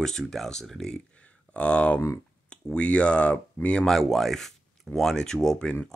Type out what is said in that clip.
Was 2008. Me and my wife wanted to open